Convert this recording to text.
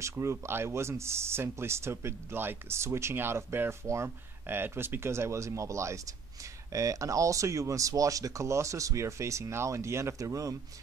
Group, I wasn't simply stupid like switching out of bear form. It was because I was immobilized. And also you must watch the Colossus we are facing now in the end of the room.